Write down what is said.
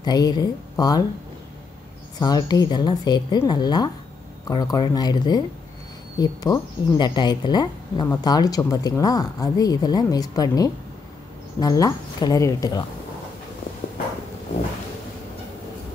தயிர், பால், சால்ட்டு இதெல்லாம் சேர்த்து நல்லா கொழ கொழன்னு ஆயிடுது. இப்போது இந்த டயத்தில் நம்ம தாளிச்சோம் பார்த்திங்களா, அது இதில் மிக்ஸ் பண்ணி நல்லா கிளறி விட்டுக்கலாம்.